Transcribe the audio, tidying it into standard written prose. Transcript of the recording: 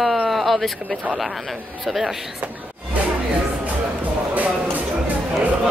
Ja, vi ska betala här nu så vi hörs sen.